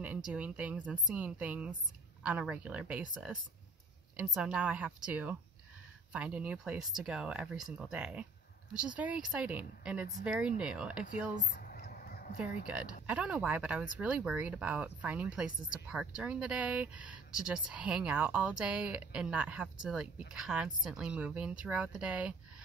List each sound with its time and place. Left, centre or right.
0.0 s speech: centre
11.3 s a sound: left
12.6 s speech: centre